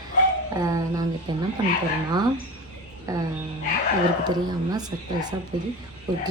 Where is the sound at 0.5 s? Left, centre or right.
Centre.